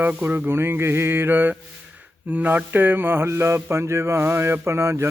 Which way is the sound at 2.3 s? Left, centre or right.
Right.